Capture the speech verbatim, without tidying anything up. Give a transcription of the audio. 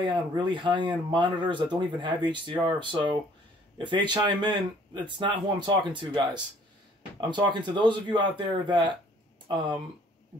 On really high-end monitors that don't even have H D R. So if they chime in, it's not who I'm talking to, guys. I'm talking to those of you out there that um,